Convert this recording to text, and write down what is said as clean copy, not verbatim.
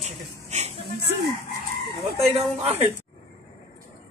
Namatay na akong art.